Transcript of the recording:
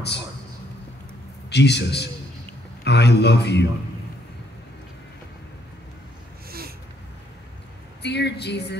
Jesus, I love you. Dear Jesus,